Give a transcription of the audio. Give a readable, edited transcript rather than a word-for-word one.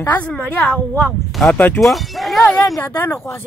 Lazima leo auawe. Atajua? Leo yeye ndiye ataenda kwa.